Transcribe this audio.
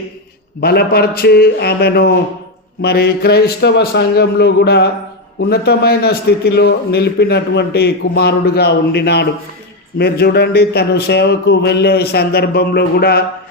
బలపరిచి ఆమెను మరి క్రైస్తవ సంఘంలో కూడా ఉన్నతమైన స్థితిలో నిలిపినటువంటి కుమారుడుగా ఉండినాడు. మీరు చూడండి, తను సేవకు వెళ్ళే సందర్భంలో కూడా